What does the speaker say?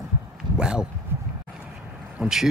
Well. On Tuesday.